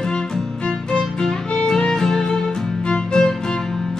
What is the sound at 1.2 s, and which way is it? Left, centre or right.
Violin, centre.